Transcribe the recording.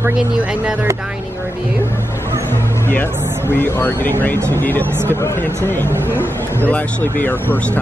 Bringing you another dining review. Yes, we are getting ready to eat at the Skipper Canteen. It'll actually be our first time.